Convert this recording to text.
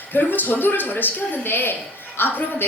결국 전도를 저를 시켰는데, 아, 그러면.